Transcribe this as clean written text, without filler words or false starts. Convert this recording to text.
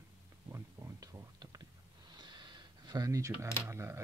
1.4 تقريبا. فنيجي الآن على.